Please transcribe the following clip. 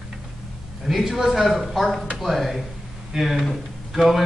And each of us has a part to play in going.